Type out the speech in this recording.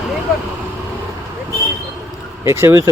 120.